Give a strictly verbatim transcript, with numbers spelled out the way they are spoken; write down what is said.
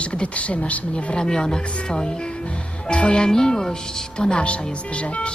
Gdy trzymasz mnie w ramionach swoich. Twoja miłość to nasza jest rzecz.